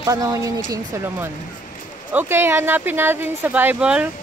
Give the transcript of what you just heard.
Panahon yun ni King Solomon. Okay, hanapin natin sa Bible.